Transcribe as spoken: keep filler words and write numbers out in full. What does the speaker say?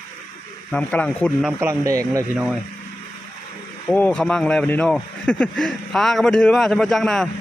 น้ำกำลังขุ่นน้ำกำลังแดงเลยพี่น้อย โอ้ขมังเลยวันนี้เนาะ พากันมาถือมาฉันมาจังนะ